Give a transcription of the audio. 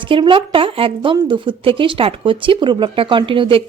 আজকের ব্লগটা একদম দুপুর থেকে স্টার্ট করছি, পুরো ব্লগটা কন্টিনিউ দেখতে।